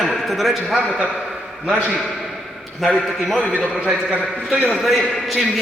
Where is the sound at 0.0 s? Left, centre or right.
Centre.